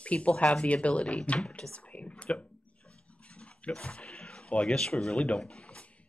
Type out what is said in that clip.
People have the ability to participate. Yep. Yep. Well, I guess we really don't.